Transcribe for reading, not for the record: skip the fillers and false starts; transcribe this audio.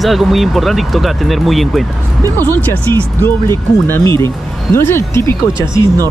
Es algo muy importante y toca tener muy en cuenta. Vemos un chasis doble cuna, miren. No es el típico chasis